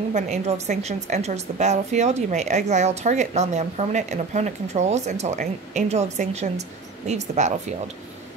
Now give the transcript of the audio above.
When Angel of Sanctions enters the battlefield, you may exile target nonland permanent an opponent controls until Angel of Sanctions leaves the battlefield.